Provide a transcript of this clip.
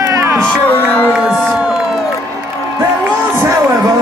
For sharing that with us. There was, however,